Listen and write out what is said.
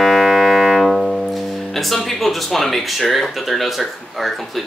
And some people just want to make sure that their notes are completely